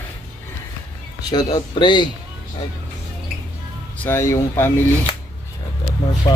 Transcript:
Shout out, pre. At sa iyong family. Shout out more.